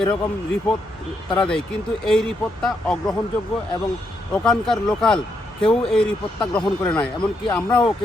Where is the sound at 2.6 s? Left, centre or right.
Centre.